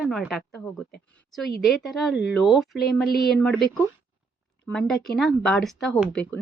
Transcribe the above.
Convert ಆಗ್ತಾ ಹೋಗುತ್ತೆ. So ಇದೇ ಥರ ಲೋ ಫ್ಲೇಮಲ್ಲಿ ಏನು ಮಾಡಬೇಕು, ಮಂಡಕ್ಕಿನ ಬಾಡಿಸ್ತಾ ಹೋಗಬೇಕು.